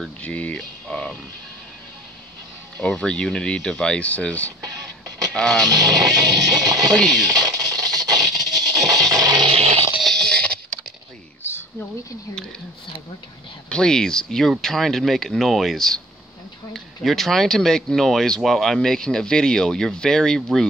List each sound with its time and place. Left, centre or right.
0.2 s speech: centre
2.8 s speech: centre
4.6 s music: right
5.3 s speech: centre
5.7 s music: right
6.9 s speech: centre
7.2 s music: right
9.3 s a sound: right
9.9 s a sound: centre
13.7 s speech: centre